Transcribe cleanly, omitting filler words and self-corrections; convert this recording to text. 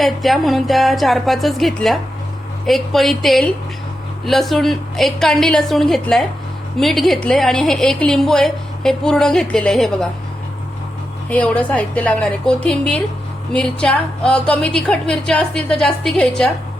आहेत त्या, म्हणून त्या 4-5च घेतल्या. एक पळी तेल, लसूण, एक कांडी लसूण घेतलाय, मीठ घेतलंय आणि हे एक लिंबू आहे, हे पूर्ण घेतलेलं आहे. हे बघा, हे एवढं साहित्य लागणार आहे. कोथिंबीर, मिरच्या, कमी तिखट मिरच्या असतील तर जास्ती घ्यायच्या.